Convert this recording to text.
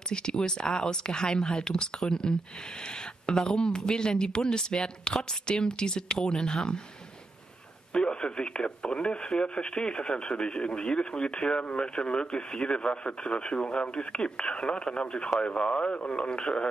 Sich die USA aus Geheimhaltungsgründen. Warum will denn die Bundeswehr trotzdem diese Drohnen haben? Nee, aus der Sicht der Bundeswehr verstehe ich das natürlich irgendwie. Jedes Militär möchte möglichst jede Waffe zur Verfügung haben, die es gibt. Na, dann haben sie freie Wahl und